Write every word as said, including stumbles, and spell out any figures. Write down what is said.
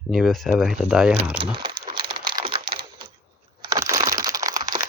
Ніби все виглядає гарно.